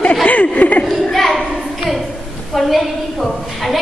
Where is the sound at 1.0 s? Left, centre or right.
Centre.